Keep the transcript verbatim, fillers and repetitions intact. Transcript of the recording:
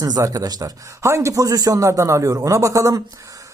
Arkadaşlar. Hangi pozisyonlardan alıyor ona bakalım.